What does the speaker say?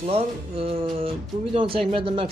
Bu videonu çəkməkdə.